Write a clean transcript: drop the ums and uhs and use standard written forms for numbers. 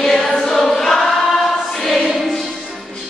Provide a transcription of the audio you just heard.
So brav sind.